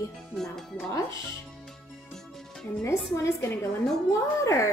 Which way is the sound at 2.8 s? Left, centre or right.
Left.